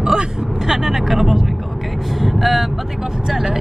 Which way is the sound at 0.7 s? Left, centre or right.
Centre.